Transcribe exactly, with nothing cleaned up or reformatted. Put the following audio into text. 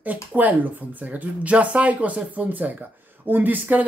È quello Fonseca, tu già sai cos'è Fonseca. Un discreto.